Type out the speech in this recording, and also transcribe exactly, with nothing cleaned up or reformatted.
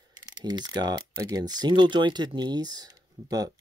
He's got, again, single jointed knees, but